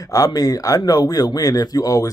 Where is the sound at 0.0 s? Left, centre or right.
Left.